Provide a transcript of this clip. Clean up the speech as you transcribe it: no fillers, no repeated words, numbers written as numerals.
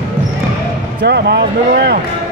It's all right, Miles. Move around.